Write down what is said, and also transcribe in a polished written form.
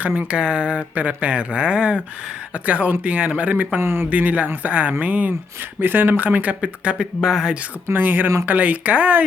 Kaming ka pera-pera. At kakaunti nga naman, may pang dinilaang sa amin. May isa na naman kaming kapitbahay. Diyos ko po, nanghihiram ng kalaykay.